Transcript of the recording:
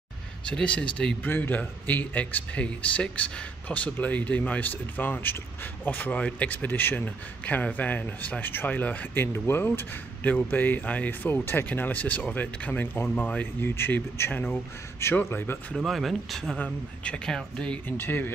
So this is the Bruder EXP6, possibly the most advanced off-road expedition caravan slash trailer in the world. There will be a full tech analysis of it coming on my YouTube channel shortly, but for the moment, check out the interior.